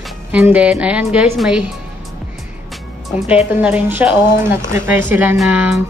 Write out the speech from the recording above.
And then, ayan guys, may kumpleto na rin siya. Oh, nag-prepare sila ng